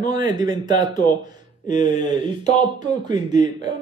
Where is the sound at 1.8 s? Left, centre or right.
Left.